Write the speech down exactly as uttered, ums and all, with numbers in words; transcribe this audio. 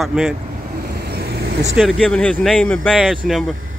Instead of giving his name and badge number.